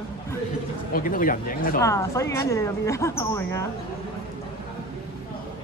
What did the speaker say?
我見到個人影喺度。啊，所以跟住你就變咗，我明啊。